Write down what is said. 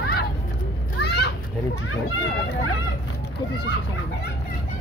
धेरै चिसो है। त्यति चिसो छैन।